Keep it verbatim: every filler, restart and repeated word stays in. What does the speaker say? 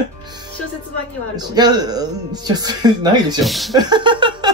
小説版にはあるかも。いや、小説ないでしょ。